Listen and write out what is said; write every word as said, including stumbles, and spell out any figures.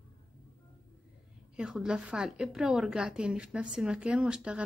هاخد لفة على الإبرة وارجع تاني في نفس المكان واشتغل.